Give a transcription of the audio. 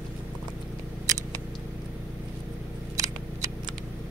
(no speech)